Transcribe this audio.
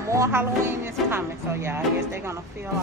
More Halloween is coming, so y'all, I guess they're gonna fill.